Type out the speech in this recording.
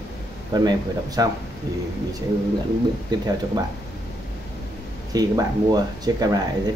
Phần mềm khởi động xong thì mình sẽ hướng dẫn bước tiếp theo cho các bạn. Khi các bạn mua chiếc camera EZ.